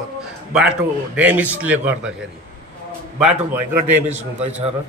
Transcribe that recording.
बाटो ड्यामेजले गर्दाखेरि बाटो भयङ्कर ड्यामेज हुँदैछ र।